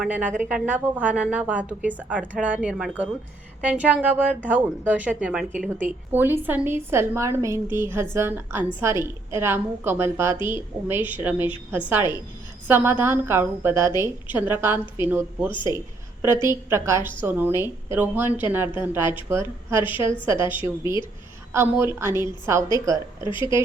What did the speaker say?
नागरिकांना व वाहनांना वाहतुकीस अडथळा निर्माण करून त्यांच्या अंगावर धावून दहशत निर्माण केली होती. पोलिसांनी सलमान मेहंदी हजन अन्सारी, रामू कमलबादी, उमेश रमेश फसाळे, समाधान काळू बदादे, चंद्रकांत विनोद बोरसे, प्रतीक प्रकाश सोनवणे, रोहन जनार्दन राजभर, हर्षल सदाशिव वीर, अमोल अनिल सावदेकर, ऋषिकेश.